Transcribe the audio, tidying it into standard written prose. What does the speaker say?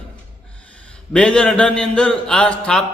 2018ની અંદર આ.